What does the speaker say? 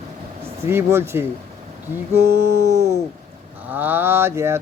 স্ত্রী বলছে, কি গো, আজ।